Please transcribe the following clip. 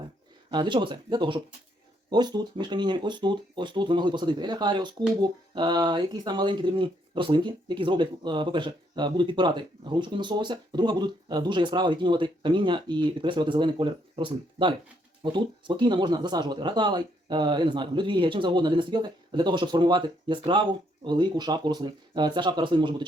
А для чого це? Для того, щоб ось тут, між каміннями, ось тут, ось тут ви могли посадити еляхаріус, кубу, якісь там маленькі дрібні рослинки, які зроблять, по-перше, будуть підпирати ґрунт, щоб він не совався, по-друге, будуть дуже яскраво відтінювати каміння і підкреслювати зелений колір рослин. Далі. Отут спокійно можна засаджувати раталай, я не знаю, там, людвігія, чим завгодно, длинностебелкою, для того, щоб сформувати яскраву велику шапку рослин. Ця шапка рослин може бути.